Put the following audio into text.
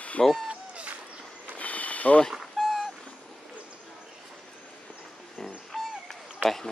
Bố. Ôi.